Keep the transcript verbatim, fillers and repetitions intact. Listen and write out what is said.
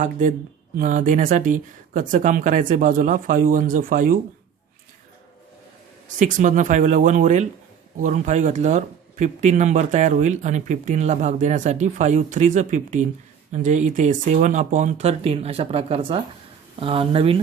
भाग दे देण्यासाठी कच्चं काम करायचं आहे बाजूला. फाईव्ह वन ज फाईव्ह, सिक्समधनं फाईव्हला वन उरेल, वरून फाईव्ह घातल्यावर फिफ्टीन नंबर तयार होईल आणि फिफ्टीनला भाग देण्यासाठी फाईव्ह थ्री ज फिफ्टीन, म्हणजे इथे सेवन अपॉन थर्टीन अशा प्रकारचा अ, नवीन.